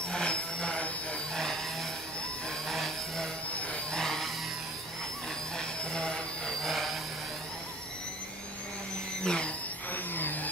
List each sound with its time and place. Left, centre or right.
0.1 s a sound: centre
1.3 s vehicle: centre
2.7 s vehicle: centre
5.6 s vacuum cleaner: centre
6.6 s vacuum cleaner: centre
9.2 s a sound: centre
10.1 s vehicle: left